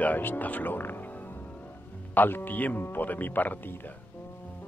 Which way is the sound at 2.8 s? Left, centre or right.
Left.